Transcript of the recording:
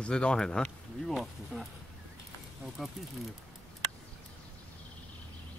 Das nicht anhört, ha? Überhaupt nicht. Aber kein bisschen nicht.